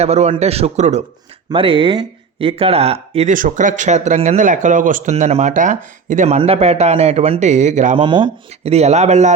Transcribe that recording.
ఎవరు అంటే శుక్రుడు. మరి ఇక్కడ ఇది శుక్రక్షేత్రం కింద లెక్కలోకి వస్తుందన్నమాట. ఇది మండపేట అనేటువంటి గ్రామము. ఇది ఎలా వెళ్ళాలి?